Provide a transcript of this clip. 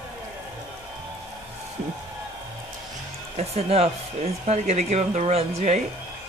That's enough. It's probably gonna give him the runs, right?